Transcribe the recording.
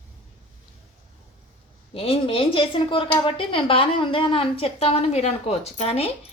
ఏం చేసిన కూర కాబట్టి మేము బాగానే ఉంది అని చెప్తామని మీరు అనుకోవచ్చు, కానీ.